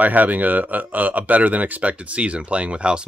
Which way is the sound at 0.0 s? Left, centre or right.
Right.